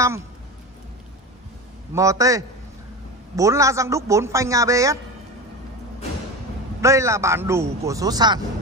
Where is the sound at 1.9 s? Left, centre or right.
Centre.